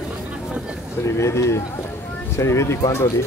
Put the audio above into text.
Se li vedi quando lì.